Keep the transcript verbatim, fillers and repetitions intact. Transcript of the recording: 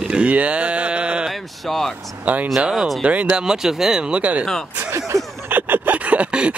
Yeah. I am shocked. I know. There ain't that much of him. Look at it. No.